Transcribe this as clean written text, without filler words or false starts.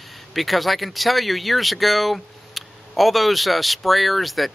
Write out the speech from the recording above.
Because I can tell you, years ago, all those sprayers that